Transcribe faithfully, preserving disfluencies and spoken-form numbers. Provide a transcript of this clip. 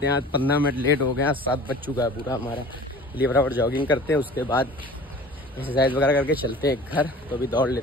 यहाँ पंद्रह minute late हो गया, सात बज चुका है पूरा हमारा। चलिए फटाफट जॉगिंग करते हैं, उसके बाद एक्सरसाइज वगैरह करके चलते हैं घर। तो अभी दौड़ लेते।